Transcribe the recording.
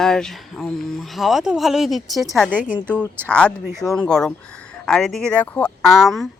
আর হাওয়া তো ভালোই দিচ্ছে ছাদে, কিন্তু ছাদ ভীষণ গরম। আর এদিকে দেখো আম।